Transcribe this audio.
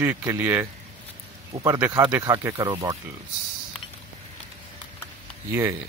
के लिए ऊपर दिखा दिखा के करो बॉटल्स। ये।